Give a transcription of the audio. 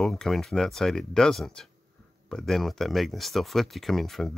And come in from that side, it doesn't. But then with that magnet still flipped, you come in from